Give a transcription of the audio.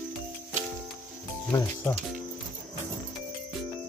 Masa.